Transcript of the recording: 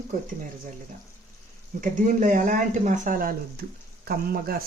కొత్తిమీర చల్లుదాం. ఇంకా దీనిలో ఎలాంటి మసాలాలు వద్దు, కమ్మగా.